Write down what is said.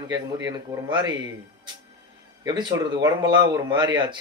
கேட்கும்போது எனக்கு ஒரு மாதிரி எப்படி சொல்கிறது, உடம்பெல்லாம் ஒரு மாதிரி ஆச்சு.